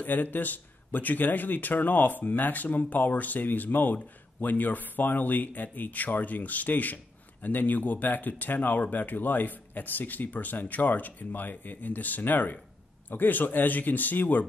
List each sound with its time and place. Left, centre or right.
0.0 s speech: left